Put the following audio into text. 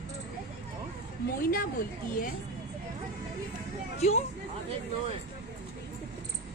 Moina बोलती है, क्यों?